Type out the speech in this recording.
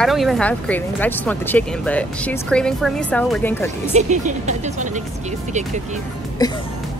I don't even have cravings. I just want the chicken, but she's craving for me, so we're getting cookies. I just want an excuse to get cookies.